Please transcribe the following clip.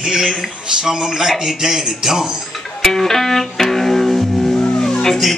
Head, some of them like their daddy dumb. But they